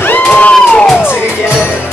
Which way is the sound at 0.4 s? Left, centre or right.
Left.